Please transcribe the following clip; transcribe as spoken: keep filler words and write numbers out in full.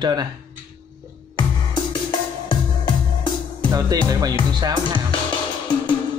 Trên này. Đầu tiên là các bạn dùng con sáu ha.